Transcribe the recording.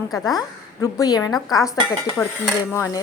కదా, రుబ్బు ఏమైనా కాస్త గట్టి పడుతుందేమో.